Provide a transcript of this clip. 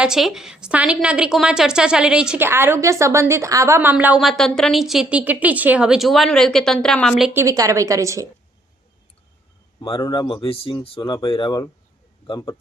છે. સ્થાનિક નાગરિકોમાં ચર્ચા ચાલી રહી છે કે આરોગ્ય સંબંધિત આવા મામલાઓમાં તંત્રની ચેતી કેટલી છે. હવે જોવાનું રહ્યું કે તંત્ર આ મામલે કેવી કાર્યવાહી કરે છે. મારું નામ અભયસિંહ સોનાભાઈ રાવળ, ગામ.